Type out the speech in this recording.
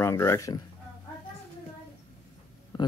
Wrong direction.